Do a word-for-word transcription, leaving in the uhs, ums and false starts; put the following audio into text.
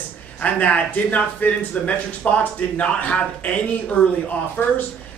And that did not fit into the metrics box, did not have any early offers.